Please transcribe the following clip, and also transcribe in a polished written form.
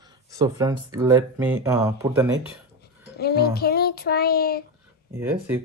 So friends, let me put the net. Can you try it? Yes, you.